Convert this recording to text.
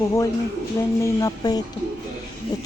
Алкогольний винний напиток.